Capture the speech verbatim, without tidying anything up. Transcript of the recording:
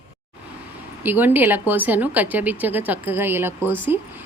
ఇగోండి, ఇలా కోసాను కచ్చబిచ్చగా చక్కగా ఇలా కోసి.